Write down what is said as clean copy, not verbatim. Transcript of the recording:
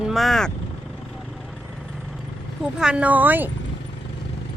มาก ภูพานน้อย